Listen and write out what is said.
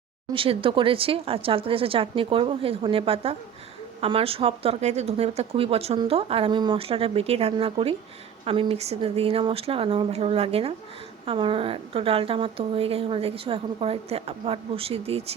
আমি সেদ্ধ করেছি। আর চালতা দিয়ে চাটনি করবো, সেই ধনে পাতা। আমার সব তরকারিতে ধনে পাতা খুবই পছন্দ। আর আমি মশলাটা বেটে রান্না করি, আমি মিক্সিতে দিই না মশলা, কারণ আমার ভালো লাগে না। আমার তো ডালটা আমার তো হয়ে গেছে, তোমরা দেখেছো। এখন কড়াইতে আবার বসিয়ে দিয়েছি।